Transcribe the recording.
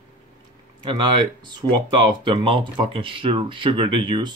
And I swapped out the amount of fucking sugar they use.